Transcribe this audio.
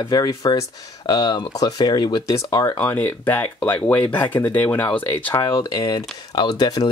Very first Clefairy with this art on it back, like way back in the day when I was a child, and I was definitely